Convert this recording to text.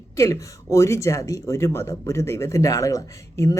ഒരിക്കലും ഒരു ജാതി, ഒരു മതം, ഒരു ദൈവത്തിന്റെ ആളുകളാണ്. ഇന്ന്.